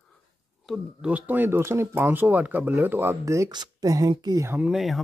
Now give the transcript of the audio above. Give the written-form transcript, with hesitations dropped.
तो दोस्तों ये 200 नहीं 500 वाट का बल्ब है। तो आप देख सकते हैं कि हमने यहाँ।